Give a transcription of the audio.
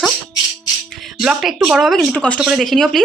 ব্লগটা একটু বড় হবে, কিন্তু একটু কষ্ট করে দেখে নিও প্লিজ।